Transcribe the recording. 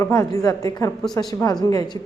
भाजली जाते, खरपूस अशी भाजून घ्यायची.